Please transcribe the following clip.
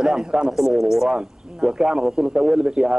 كان خلقه القرآن. وكان الرسول صلى الله عليه وسلم ولد في.